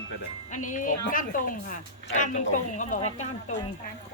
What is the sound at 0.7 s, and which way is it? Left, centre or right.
A woman's voice, left.